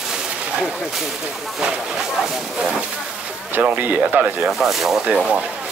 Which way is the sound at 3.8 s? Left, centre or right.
Right.